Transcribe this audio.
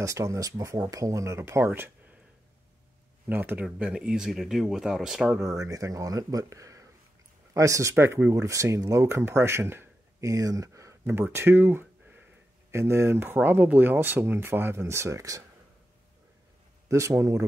Test on this before pulling it apart. Not that it had been easy to do without a starter or anything on it, but I suspect we would have seen low compression in number 2, and then probably also in 5 and 6. This one would have